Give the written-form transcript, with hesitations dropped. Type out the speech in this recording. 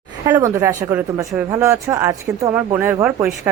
Hello বন্ধুরা, আশা করি তোমরা সবাই ভালো আছো। আজ কিন্তু আমার বোনের ঘর পরিষ্কার।